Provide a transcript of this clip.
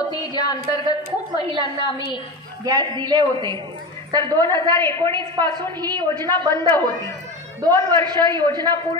होती, ज्या अंतर्गत खूप महिलांना आम्ही गॅस दिले होते. तर 2019 पासून ही योजना बंद होती. 2 वर्ष योजना पूर्ण.